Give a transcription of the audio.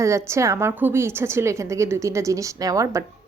যাচ্ছে। আমার খুবই ইচ্ছা ছিল এখান থেকে 2-3টা জিনিস নেওয়ার, বাট।